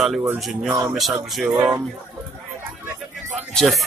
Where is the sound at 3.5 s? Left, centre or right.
Centre.